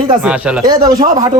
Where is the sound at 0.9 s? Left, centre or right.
Centre.